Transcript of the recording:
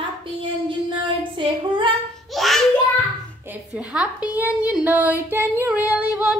Happy and you know it, say hurrah. Yeah. If you're happy and you know it and you really want